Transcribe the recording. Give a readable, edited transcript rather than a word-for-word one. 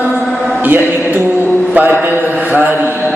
Iaitu pada hari.